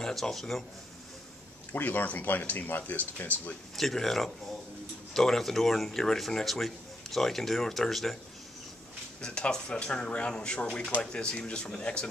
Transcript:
Hats off to them. What do you learn from playing a team like this defensively? Keep your head up. Throw it out the door and get ready for next week. That's all you can do, or Thursday. Is it tough to turn it around on a short week like this, even just from an X and